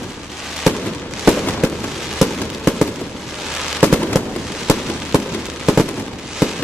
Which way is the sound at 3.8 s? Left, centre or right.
Centre.